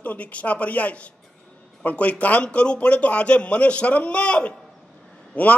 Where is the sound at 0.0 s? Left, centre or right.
Left.